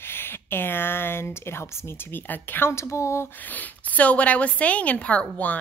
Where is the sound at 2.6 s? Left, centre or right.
Left.